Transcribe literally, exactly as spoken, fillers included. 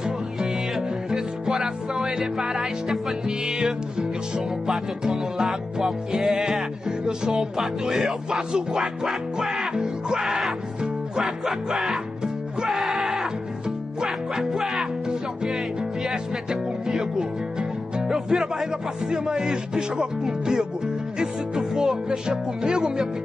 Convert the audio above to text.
Sorrir. Esse coração, ele é para a Stefania. Eu sou um pato, eu tô no lago qualquer. Eu sou um pato e eu faço qué, qué, qué, qué, qué, qué, qué, qué, qué, qué, qué. Se alguém viesse meter comigo, eu viro a barriga pra cima e esguicho água com o umbigo. E se tu for mexer comigo, minha pequena.